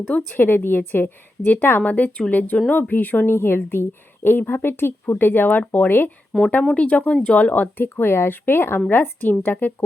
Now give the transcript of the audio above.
ছেড়ে দিয়েছে, যেটা আমাদের চুলের জন্য ভীষণই হেলদি। এইভাবে ঠিক ফুটে যাওয়ার পরে মোটামুটি যখন জল অর্ধেক হয়ে আসবে, আমরা স্টিমটাকে।